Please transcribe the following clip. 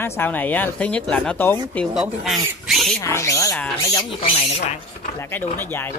Sau này á, thứ nhất là nó tiêu tốn thức ăn, thứ hai nữa là nó giống như con này nè các bạn, là cái đuôi nó dài.